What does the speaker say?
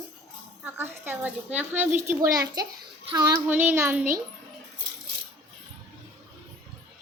আকাশটা একবার দেখুন, এখনো বৃষ্টি পড়ে আছে, থামার কোনোই নাম নেই।